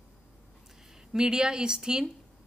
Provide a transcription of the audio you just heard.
Media is thin.